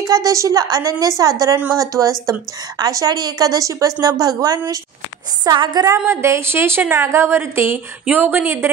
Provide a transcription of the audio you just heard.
एकादशीला अनन्यसाधारण महत्त्व असतं. आषाढी एकादशीपासून भगवान विष्णू सागरामध्ये शेषनागावरती योगनिद्रे.